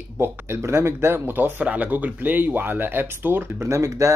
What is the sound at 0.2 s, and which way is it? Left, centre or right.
Speech, right.